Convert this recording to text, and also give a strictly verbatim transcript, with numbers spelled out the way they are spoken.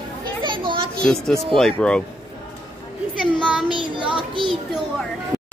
He said lucky Just display, bro. He said, "Mommy, lucky door."